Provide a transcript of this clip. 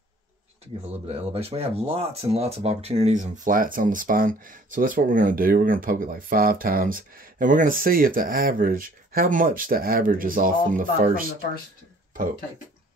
To give a little bit of elevation. We have lots and lots of opportunities and flats on the spine. So that's what we're going to do. We're going to poke it like 5 times, and we're going to see if the average, how much the average is off from the first poke. Take.